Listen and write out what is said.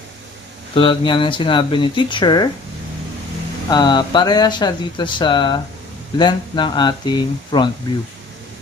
Tulad nga ng sinabi ni teacher, pareha siya dito sa length ng ating front view.